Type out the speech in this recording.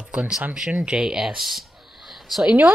Consumption JS. So inyo.